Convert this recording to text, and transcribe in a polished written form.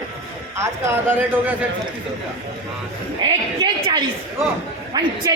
आज का आधा रेट हो गया सेठ, 36 रुपया। 41, 45.